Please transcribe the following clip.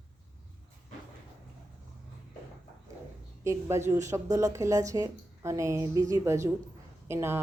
એક બાજુ શબ્દો લખેલા છે અને બીજી બાજુ એના.